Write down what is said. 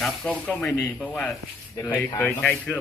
ครับก็ไม่มีเพราะว่าเคยใช้เครื่อง